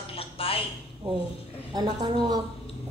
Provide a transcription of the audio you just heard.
Paglakbay. O, ana kanu a